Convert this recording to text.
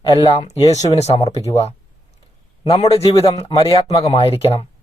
എല്ലാം യേശുവിന് സമർപ്പിക്കുക. നമ്മുടെ ജീവിതം മരിയാത്മകമായിരിക്കണം.